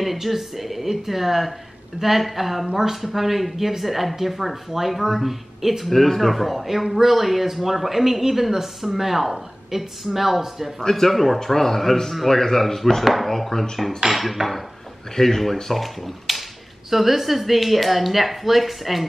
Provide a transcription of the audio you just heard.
And it just, that mascarpone gives it a different flavor. It's wonderful. It really is wonderful. I mean, even the smell, it smells different. It's definitely worth trying. I just, like I said, I just wish they were all crunchy instead of getting the occasionally soft one. So this is the Netflix and